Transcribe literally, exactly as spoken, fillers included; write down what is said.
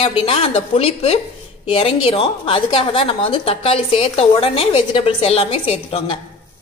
அப்படின்னா அந்த புளிப்பு இறங்கிரும். அதுக்காக தான் நம்ம வந்து தக்காளி சேர்த்த உடனே வெஜிடபிள்ஸ் எல்லாமே சேர்த்துட்டோங்க.